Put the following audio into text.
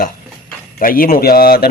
Ka yi mu ria dan.